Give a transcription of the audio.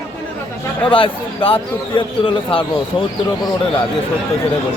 ভাই 72-73 হলে ছাড়বো, 70-এর ওপর ওঠে না, যে 70 সেটা।